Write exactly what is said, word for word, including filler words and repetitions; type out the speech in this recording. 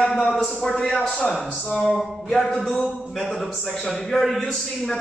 Have now the support reaction. So we are to do method of section. If you are using method